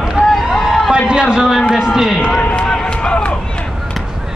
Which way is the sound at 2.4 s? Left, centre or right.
Left.